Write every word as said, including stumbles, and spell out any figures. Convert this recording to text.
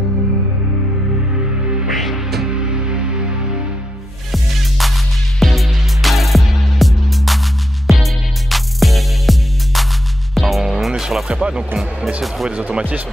On est sur la prépa, donc on essaie de trouver des automatismes.